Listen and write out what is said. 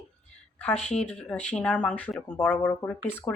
খাসির সিনার মাংস এরকম বড় বড় করে পিস করে।